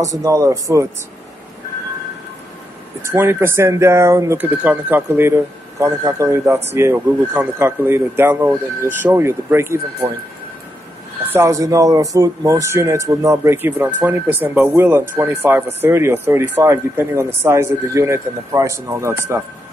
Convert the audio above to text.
$1,000 a foot. 20% down, look at the condo calculator, condocalculator.ca or Google condo calculator, download, and it'll show you the break-even point. $1,000 a foot, most units will not break even on 20%, but will on 25 or 30 or 35, depending on the size of the unit and the price and all that stuff.